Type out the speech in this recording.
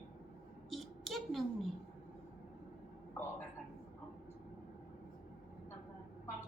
อีกเก็ดหนึ่งนี่ ก่อกัน ความ